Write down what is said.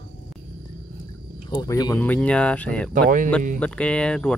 Bây giờ bọn mình sẽ bứt cái ruột.